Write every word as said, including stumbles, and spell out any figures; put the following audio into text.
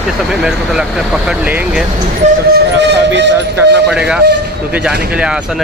के समय मेरे को तो लगता है पकड़ लेंगे, तो दूसरा रास्ता अभी सर्च करना पड़ेगा क्योंकि जाने के लिए आसान।